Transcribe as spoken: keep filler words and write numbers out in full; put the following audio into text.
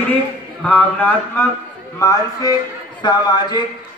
भावनात्मक, मानसिक, सामाजिक।